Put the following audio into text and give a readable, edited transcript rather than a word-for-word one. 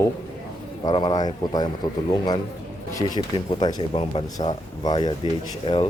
Para marami po tayo matutulungan. Shiship din po tayo sa ibang bansa via DHL.